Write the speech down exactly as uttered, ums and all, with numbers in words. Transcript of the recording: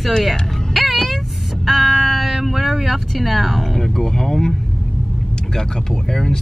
So yeah. Anyways, um, where are we off to now? I'm gonna go home. Got a couple errands.